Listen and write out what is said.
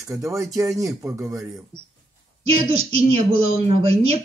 Давайте о них поговорим. Дедушки не было, он на войне.